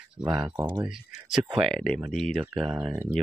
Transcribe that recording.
và có cái sức khỏe để mà đi được nhiều.